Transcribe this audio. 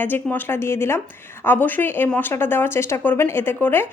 Magic মশলা দিয়ে দিলাম। অবশ্যই এই মশলাটা দেওয়ার চেষ্টা করবেন, এতে করে।